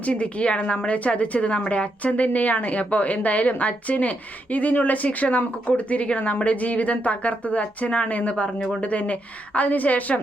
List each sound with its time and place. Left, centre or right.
0.0 s a woman's voice: left